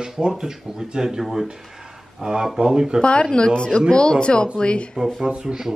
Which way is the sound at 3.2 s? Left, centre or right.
Centre.